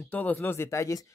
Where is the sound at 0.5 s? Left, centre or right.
Left.